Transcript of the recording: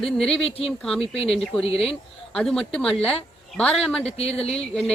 நிறைவேற்றியும் காமிப்பேன் என்று கூறுகிறேன். அது மட்டுமல்ல, பாராளுமன்ற தேர்தலில் என்னை